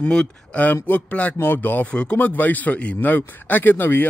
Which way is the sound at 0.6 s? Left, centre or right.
Left.